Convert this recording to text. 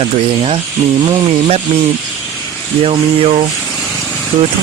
ตัวเองนะ มีมุ้ง มีแมท มีเยล มีโย คือทุก